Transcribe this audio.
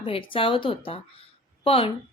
भेडसावत होता. पण.